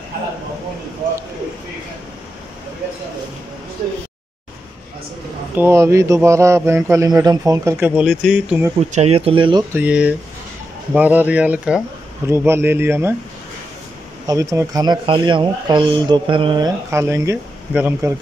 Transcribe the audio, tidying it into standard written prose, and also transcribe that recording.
तो अभी दोबारा बैंक वाली मैडम फ़ोन करके बोली थी तुम्हें कुछ चाहिए तो ले लो, तो ये 12 रियाल का रूबा ले लिया मैं। अभी तो मैं खाना खा लिया हूँ, कल दोपहर में खा लेंगे गरम करके।